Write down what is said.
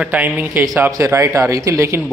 Timing के हिसाब से राइट आ रही थी, लेकिन।